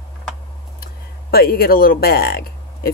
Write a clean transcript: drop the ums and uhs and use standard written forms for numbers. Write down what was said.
But you get a little bag.